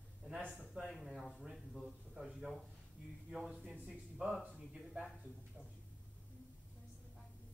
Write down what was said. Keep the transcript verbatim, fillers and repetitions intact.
And that's the thing now is renting books, because you don't, you, you only spend sixty bucks and you give it back to them, don't you? Most of the back.